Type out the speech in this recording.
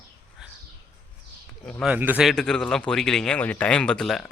ஆனால் இந்த சைடு இருக்கிறதெல்லாம் பொறிக்கலைங்க, கொஞ்சம் டைம் பத்தலை.